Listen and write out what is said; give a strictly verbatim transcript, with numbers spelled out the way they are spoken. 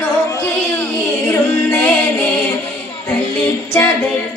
നോക്കിയിരുന്നേനെ തല്ലിച്ചതച്ച്.